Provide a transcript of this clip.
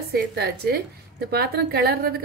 சேர்த்தாச்சு. இந்த பாத்திரம் கிளறதுக்கு.